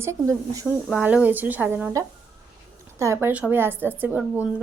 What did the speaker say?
কিন্তু ভীষণ ভালো হয়েছিল সাজানোটা। তারপরে সবাই আস্তে আস্তে ওর বন্ধুরা।